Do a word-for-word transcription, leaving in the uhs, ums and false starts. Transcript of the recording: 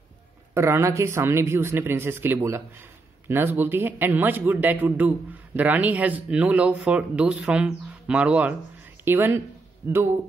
Rana के सामने भी उसने प्रिंसेस के लिए बोला। नर्स बोलती है, and much good that would do. The Rani has no love for those from Marwar, even though.